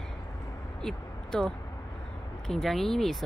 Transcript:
잎도 굉장히 힘이 있어.